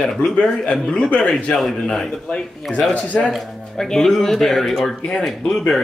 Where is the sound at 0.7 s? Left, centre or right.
Centre.